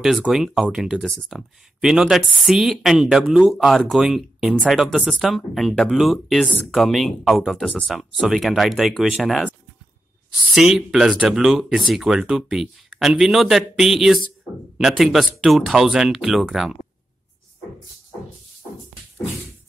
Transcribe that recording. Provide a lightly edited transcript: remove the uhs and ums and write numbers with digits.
Is going out into the system. We know that C and W are going inside of the system and W is coming out of the system. So we can write the equation as C plus W is equal to P. And we know that P is nothing but 2000 kilogram.